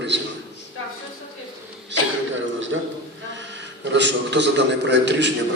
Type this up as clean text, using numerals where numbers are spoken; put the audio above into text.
Борисівна? Да, все соответствует. Секретарь у нас, да? Хорошо. Хто за даний проект рішення?